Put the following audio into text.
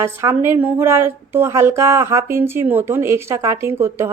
সামনের মোহরা তো হালকা হাফ ইঞ্চি মতন এক্সট্রা কাটিং করতে হবে।